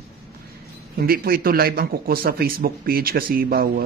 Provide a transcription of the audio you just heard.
Hindi po ito live ang kuko sa Facebook page kasi bawal.